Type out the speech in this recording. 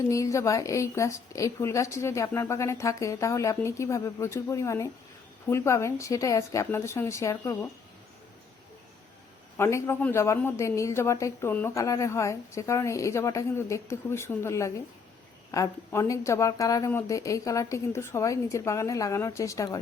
নীল জবা এই ফুল গাছটি যদি আপনার বাগানে থাকে তাহলে আপনি কিভাবে প্রচুর পরিমাণে ফুল পাবেন সেটাই আজকে আপনাদের সঙ্গে শেয়ার করব। অনেক রকম জবার মধ্যে নীল জবাটা একটু অন্য কালারে হয়, যে কারণে এই জবাটা কিন্তু দেখতে খুবই সুন্দর লাগে। আর অনেক জবার কালারের মধ্যে এই কালারটি কিন্তু সবাই নিজের বাগানে লাগানোর চেষ্টা করে।